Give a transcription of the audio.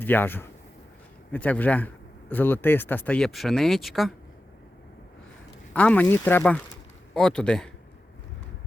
Підв'яжу. Ось як вже золотиста стає пшеничка. А мені треба отуди.